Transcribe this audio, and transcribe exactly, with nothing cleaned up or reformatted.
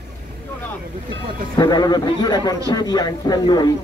Per la loro preghiera concedi anche a noi.